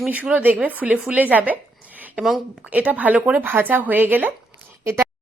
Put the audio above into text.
কিশমিশগুলো দেখবে ফুলে ফুলে যাবে এবং এটা ভালো করে ভাজা হয়ে গেলে এটা।